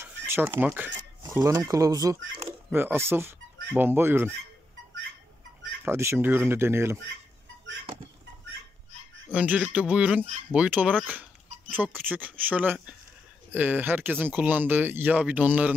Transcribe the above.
Çakmak, kullanım kılavuzu ve asıl bomba ürün. Hadi şimdi ürünü deneyelim. Öncelikle bu ürün boyut olarak çok küçük. Şöyle herkesin kullandığı yağ bidonlarının